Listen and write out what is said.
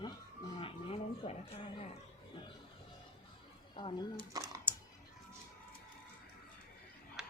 มาเริ่มสวยแล้วค่ะ ตอนนี้นะ